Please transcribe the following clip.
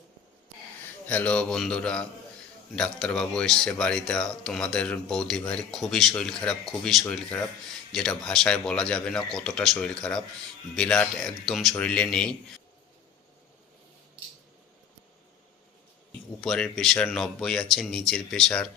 Hello বন্ধুরা, ডাক্তারবাবু এসছে বাড়িতে। তোমাদের বৌদি ভাইয়ের খুবই শরীর খারাপ, খুবই শরীর খারাপ, যেটা ভাষায় বলা যাবে না কতটা শরীর খারাপ। ব্লাড একদম শরীরে নেই। উপরের প্রেশার 90 আছে, নিচের প্রেশার।